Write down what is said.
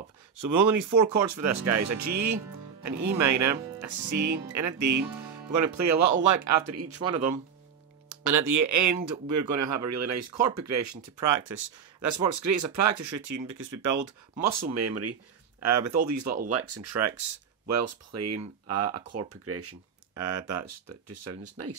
So we only need four chords for this, guys. A G, an E minor, a C, and a D. We're going to play a little lick after each one of them. And at the end, we're going to have a really nice chord progression to practice. This works great as a practice routine because we build muscle memory with all these little licks and tricks whilst playing a chord progression. That just sounds nice.